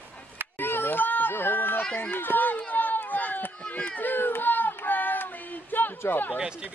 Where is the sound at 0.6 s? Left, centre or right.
Left.